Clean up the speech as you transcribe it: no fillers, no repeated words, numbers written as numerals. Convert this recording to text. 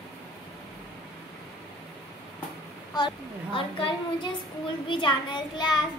और कल मुझे स्कूल भी जाना है, इसलिए आज।